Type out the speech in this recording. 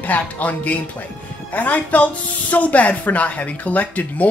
Impact on gameplay, and I felt so bad for not having collected more.